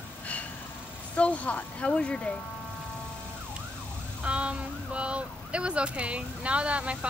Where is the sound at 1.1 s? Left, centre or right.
Centre.